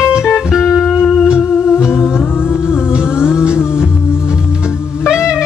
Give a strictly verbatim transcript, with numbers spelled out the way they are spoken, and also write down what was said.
(no speech)